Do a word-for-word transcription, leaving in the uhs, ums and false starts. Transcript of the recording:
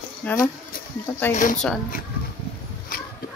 Ano? Punta tayo dun sa ano.